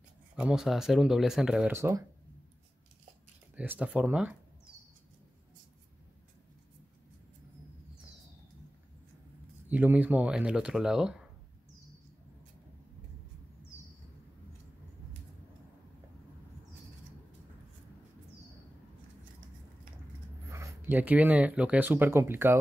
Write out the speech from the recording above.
Vamos a hacer un doblez en reverso, de esta forma. Y lo mismo en el otro lado. Y aquí viene lo que es súper complicado.